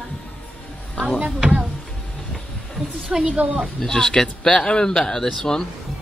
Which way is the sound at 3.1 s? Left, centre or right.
Centre.